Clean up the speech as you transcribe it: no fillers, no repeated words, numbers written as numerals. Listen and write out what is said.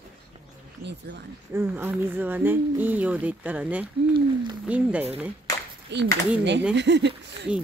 水はね。うん、あ、水はね、陰陽で言ったらね、いいんだよね。いいんですね。いいんでね。いい。